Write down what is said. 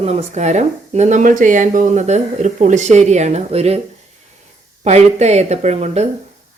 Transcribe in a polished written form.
നമസ്കാരം. ഇന്ന് നമ്മൾ ചെയ്യാൻ പോകുന്നത് ഒരു പുളിശ്ശേരിയാണ്. ഒരു പഴുത്ത ഏത്തപ്പഴം കൊണ്ട്.